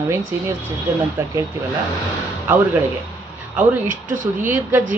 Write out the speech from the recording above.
ನಾವೇನು senior citizen ಅಂತ ಕೇಳ್ತೀವಲ್ಲ ಅವ್ರುಗಳಿಗೆ, ಅವರು ಇಷ್ಟು ಸುದೀರ್ಘ.